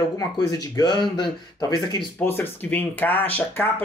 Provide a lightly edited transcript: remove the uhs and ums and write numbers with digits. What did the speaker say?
Alguma coisa de Gundam, talvez aqueles posters que vêm em caixa, capa.